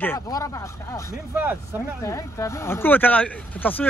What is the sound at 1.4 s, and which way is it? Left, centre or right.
Speech, centre.